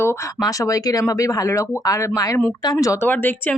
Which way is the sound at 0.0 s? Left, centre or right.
Left.